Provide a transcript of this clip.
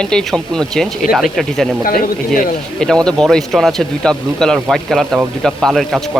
এটাই সম্পূর্ণ চেঞ্জ। এটা আরেকটা ডিজাইনের মধ্যে, এই যে এটার মধ্যে বড় স্টোন আছে দুইটা, blue colour, white colour, তারপর দুইটা পালের কাজ করা।